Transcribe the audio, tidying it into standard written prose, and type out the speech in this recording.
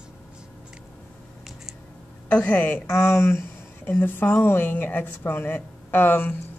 Okay, in the following exponent,